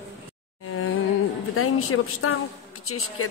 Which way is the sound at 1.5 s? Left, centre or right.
Left.